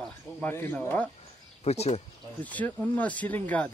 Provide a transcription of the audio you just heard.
Makine var. Fıçı. Fıçı, onunla silinga.